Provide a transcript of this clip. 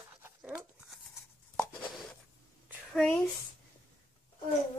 Trace.